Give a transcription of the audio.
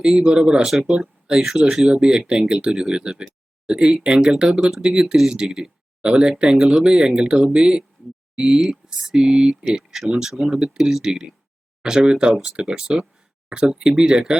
এই বরাবর আসার পর এই সোজাসুজিভাবে একটা অ্যাঙ্গেল তৈরি হয়ে যাবে। এই অ্যাঙ্গেলটা হবে কত ডিগ্রি? 30 ডিগ্রি। তাহলে একটা অ্যাঙ্গেল হবে, এই অ্যাঙ্গেলটা হবে BCA সমান সমান হবে 30 ডিগ্রি। আশা করি তাও বুঝতে পারছো। অর্থাৎ এবি রেখা।